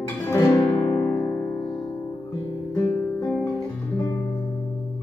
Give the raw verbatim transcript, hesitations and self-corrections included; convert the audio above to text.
(no speech)